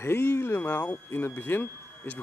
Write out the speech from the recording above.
Helemaal in het begin is.